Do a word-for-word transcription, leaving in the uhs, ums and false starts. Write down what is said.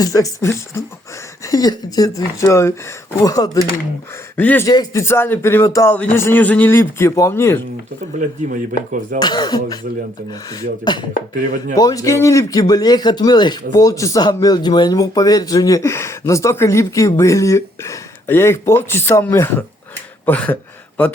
Так смешно. Я тебе отвечаю. Вот они. Видишь, я их специально перемотал. Видишь, они уже не липкие, помнишь? М, Это, блядь, Дима Ебанько взял, мотал изолентой, нахуй, делал, типа, нахуй, переводняк. Помнишь, какие они липкие были? Я их отмыл, я их полчаса мыл, Дима. Я не мог поверить, что они настолько липкие были. А я их полчаса мыл. Потом.